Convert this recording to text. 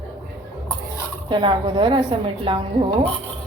त्याला अगोदर असं मीठ लावून घेऊ.